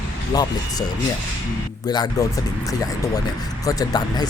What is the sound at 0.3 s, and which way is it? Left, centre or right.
Speech, centre.